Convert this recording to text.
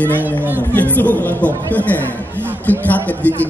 นะครับผม อย่าสู้ ระบบ คึกคักกันจริงๆ